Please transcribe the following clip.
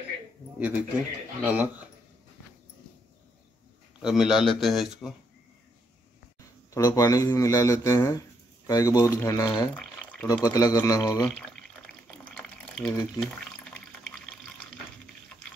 ये देखिए नमक। अब मिला लेते हैं इसको, थोड़ा पानी भी मिला लेते हैं, काहे कि बहुत घना है, थोड़ा पतला करना होगा। ये देखिए।